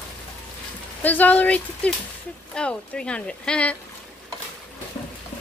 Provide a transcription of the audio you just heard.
But it's all the way to 300.